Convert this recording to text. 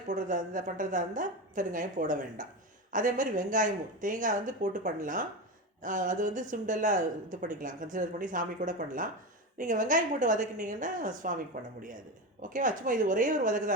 போடுறதா இருந்தால், பண்ணுறதா இருந்தால் பெருங்காயம் போட வேண்டாம். அதே மாதிரி வெங்காயமும் தேங்காய் வந்து போட்டு பண்ணலாம். அது வந்து சுண்டலாக இது பண்ணிக்கலாம், கன்சிடர் பண்ணி சாமி கூட பண்ணலாம். நீங்கள் வெங்காயம் போட்டு வதக்கினீங்கன்னா சுவாமிக்கு பண்ண முடியாது. ஓகேவா? சும்மா இது ஒரே ஒரு வதக்கு தான்.